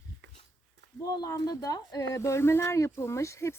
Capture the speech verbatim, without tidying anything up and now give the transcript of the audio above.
Bu alanda da e, bölmeler yapılmış. Hepsi